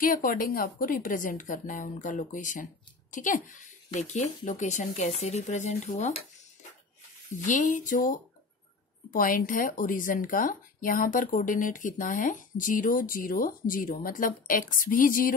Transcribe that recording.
According आपको represent करना है उनका लोकेशन। ठीक है, देखिए लोकेशन कैसे रिप्रेजेंट हुआ। ये जो पॉइंट है ओरिजिन का, यहाँ पर कोऑर्डिनेट कितना है 0 0 0, मतलब x भी 0।